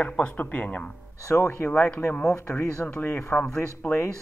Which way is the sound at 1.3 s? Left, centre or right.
Left.